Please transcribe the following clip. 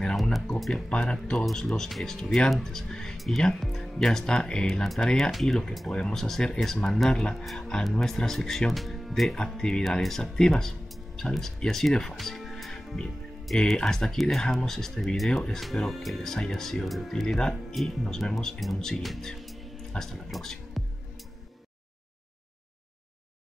Una copia para todos los estudiantes. Y ya está la tarea, y lo que podemos hacer es mandarla a nuestra sección de actividades activas, ¿sabes? Y así de fácil. Bien, hasta aquí dejamos este video. Espero que les haya sido de utilidad y nos vemos en un siguiente. Hasta la próxima.